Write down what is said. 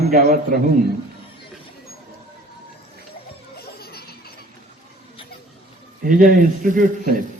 गावात राहून हे ज्या इन्स्टिट्यूट्स आहेत.